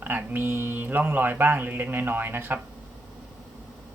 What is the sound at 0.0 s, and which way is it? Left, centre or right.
Speech, right.